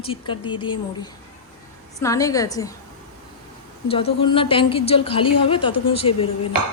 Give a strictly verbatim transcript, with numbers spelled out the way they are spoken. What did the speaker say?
চিৎকার দিয়ে দিয়ে মরি। স্নানে গেছে, যতক্ষণ না ট্যাঙ্কির জল খালি হবে ততক্ষণ সে বেরোবে না।